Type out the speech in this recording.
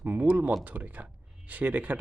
মূল মধ্যরেখা, সে রেখাটা।